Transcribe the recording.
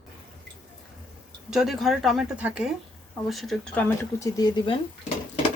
যদি ঘরে টমেটো থাকে অবশ্যই একটু টমেটো কুচি দিয়ে দিবেন।